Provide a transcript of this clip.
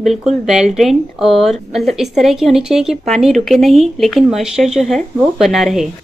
बिल्कुल well drain और मतलब इस तरह की होनी चाहिए कि पानी रुके नहीं, लेकिन मॉइस्चर जो है वो बना रहे।